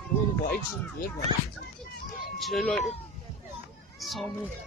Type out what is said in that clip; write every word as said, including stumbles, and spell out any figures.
Bro, the vibes in there, man. Chill out. Samu.